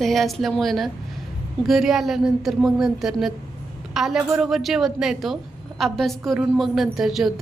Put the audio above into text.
हे असल्यामुळे ना घरी आल्यानंतर मग नंतर न आल्याबरोबर जेवत नाही तो, अभ्यास करून मग नंतर जेवतो.